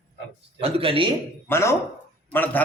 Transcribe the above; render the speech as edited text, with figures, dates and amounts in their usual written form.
అందుకని మనం మన